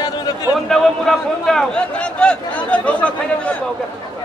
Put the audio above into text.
Phone দাও Mura, phone দাও। নৌকা ছাইড়া দিবে।